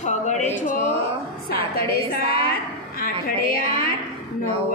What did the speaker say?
છ ગળે છ, સાતડે સાત, આઠડે આઠ, નવ.